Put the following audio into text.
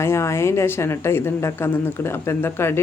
ആയതിന്റെ ശേഷമാണ് കേട്ടോ ഇതുണ്ടാക്കാൻ നിൽക്കുന്നത്. അപ്പോൾ എന്താ കടി?